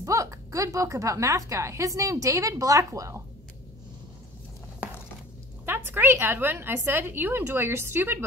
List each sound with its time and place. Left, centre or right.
0.0 s a woman's voice: right
5.7 s a woman's voice: right